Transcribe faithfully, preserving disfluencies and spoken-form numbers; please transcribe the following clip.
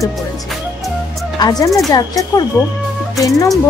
পড়েছে। আজ আমরা যাত্রা করব ট্রেন নম্বর।